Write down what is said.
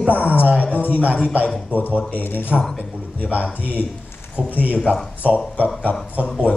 เปล่า ใช่แต่ที่มาที่ไปของตัวทศเองเนี่ยคือเป็นบุรุษพยาบาลที่คลุกคลีอยู่กับศพกับคนป่วย